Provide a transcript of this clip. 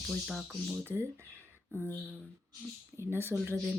போய் பார்க்கும்போது என்ன சொல்கிறது?